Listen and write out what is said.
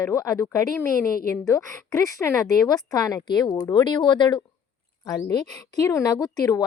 ಅದು ಕಡಿಮೆನೇ ಎಂದು ಕೃಷ್ಣನ ದೇವಸ್ಥಾನಕ್ಕೆ ಓಡೋಡಿ ಹೋದಳು. ಅಲ್ಲಿ ಕಿರು ನಗುತ್ತಿರುವ.